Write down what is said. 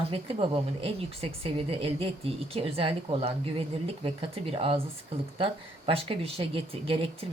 Rahmetli babamın en yüksek seviyede elde ettiği iki özellik olan güvenirlik ve katı bir ağzı sıkılıktan başka bir şey gerektirmediğini.